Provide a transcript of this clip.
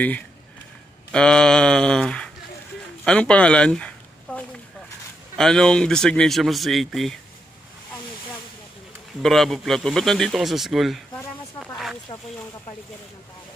Anong pangalan? Pauline po. Anong designation mo sa CAT? Ano, Bravo Platoon po. Bravo Platoon. Ba't nandito ka sa school? Para mas mapaayos pa po yung kapaligiran ng paaralan.